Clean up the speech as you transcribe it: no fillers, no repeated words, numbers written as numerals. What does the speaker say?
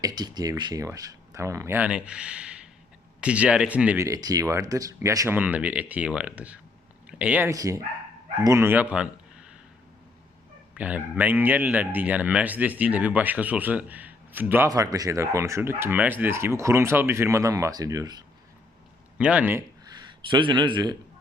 Etik diye bir şey var. Tamam mı? Yani ticaretin de bir etiği vardır. Yaşamın da bir etiği vardır. Eğer ki bunu yapan yani Mengerler değil, yani Mercedes değil de bir başkası olsa daha farklı şeyler konuşurduk ki Mercedes gibi kurumsal bir firmadan bahsediyoruz. Yani sözün özü.